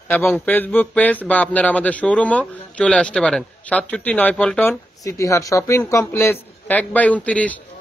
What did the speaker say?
এবং Facebook page বা আপনারা আমাদের শোরুমও চলে আসতে পারেন। 67 নয়াপল্টন, সিটি হাট শপিং কমপ্লেক্স, 1/29।